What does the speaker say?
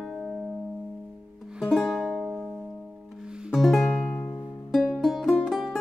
(no speech)